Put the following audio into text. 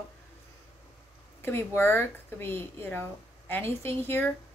Could be work, could be, you know, anything here.